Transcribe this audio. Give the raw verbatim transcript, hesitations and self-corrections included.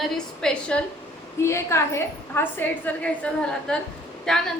Special ही एक आहे. हा सेट जर घ्यायचा झाला तर. त्यानंतर.